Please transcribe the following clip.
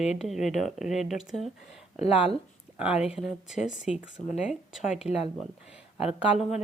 Red, red, red অর্থ লাল, আর এখানে হচ্ছে 6 মানে 6টি লাল বল। আর কালো মানে।